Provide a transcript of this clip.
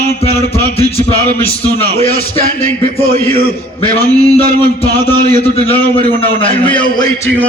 పేరట ప్రార్థించి ప్రారంభిస్తున్నాం. We are standing before you మేమందరం మీ పాదాల ఎదుట నిలబడి ఉన్నాం నాయన. and we are waiting.